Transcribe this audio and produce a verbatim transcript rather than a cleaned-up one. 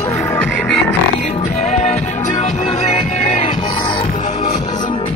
Baby, do you dare to do this? 'Cause I'm